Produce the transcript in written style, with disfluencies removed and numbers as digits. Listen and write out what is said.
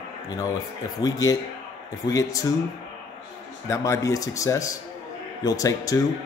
You know, if we get two, that might be a success. You'll take two.